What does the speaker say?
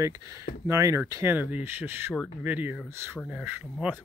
Make 9 or 10 of these just short videos for National Moth.